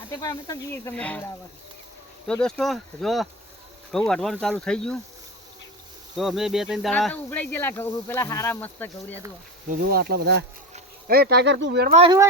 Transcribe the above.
તે પણ અમે તો જઈએ તમને જોરાવે. તો દોસ્તો, જો ઘઉં વાટવાનું ચાલુ થઈ ગયું, તો અમે 2-3 દાડા આ તો ઉબળાઈ ગયેલા ઘઉં, પેલા હારા મસ્ત ઘઉં રહ્યા જો. તો જો આટલા બધા. એ ટાઈગર, તું વેડવા આવ્યો?